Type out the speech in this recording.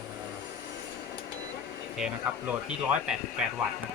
โอเคนะครับ โหลดที่ 188 วัตต์นะ